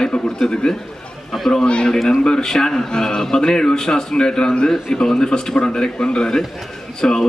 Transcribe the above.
வாய்ப்பை கொடுத்ததுக்கு. அப்புறம் என்னுடைய நண்பர் ஷான் 17 வருஷம் அசிஸ்டன்ட் டைரக்டராக வந்து இப்போ வந்து ஃபர்ஸ்ட் படம் டைரக்ட் பண்ணுறாரு. ஸோ.